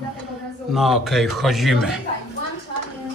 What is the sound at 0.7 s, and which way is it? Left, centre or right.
A man's voice, centre.